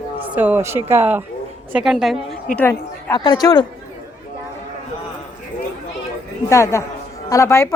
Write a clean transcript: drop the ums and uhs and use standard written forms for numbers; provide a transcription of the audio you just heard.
So Shikha second time. ఇటు రండి, అక్కడ చూడు. దా దా, అలా భయప.